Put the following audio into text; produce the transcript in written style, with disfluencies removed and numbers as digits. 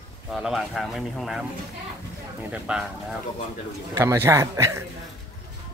ก็ระหว่างทางไม่มีห้องน้ำ มีแต่ป่านะครับ ธรรมชาติ